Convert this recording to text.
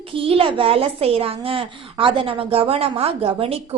கீழே வேலை செய்யறாங்க. அதை நம்ம கவனமா கவனிக்கும்.